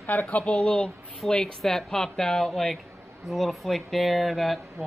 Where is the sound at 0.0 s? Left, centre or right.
Left; by 0.9 s centre.